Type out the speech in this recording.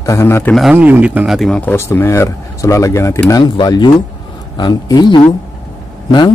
Tahan natin ang unit ng ating mga customer. So lalagyan natin ng value ang AU ng